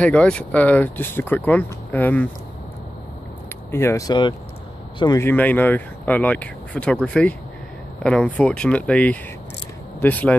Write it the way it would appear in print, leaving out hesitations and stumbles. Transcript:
Hey guys, just a quick one. Yeah, so some of you may know I like photography, and unfortunately this lens.